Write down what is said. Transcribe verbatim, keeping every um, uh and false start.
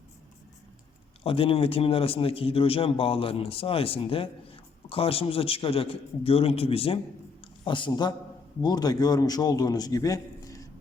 Adenin ve timin arasındaki hidrojen bağlarının sayesinde karşımıza çıkacak görüntü bizim aslında burada görmüş olduğunuz gibi.